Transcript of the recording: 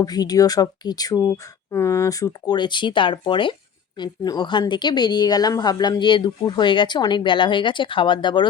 Video সব কিছু shoot করেছি। তারপরে ওখান থেকে বেরিয়ে গেলাম। ভাবলাম যে দুপুর হয়ে গেছে, অনেক বেলা হয়ে গেছে, খাবার দাবারও।